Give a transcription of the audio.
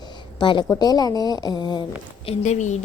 പാലക്കോട്ടയിലാണ് എന്റെ വീട്.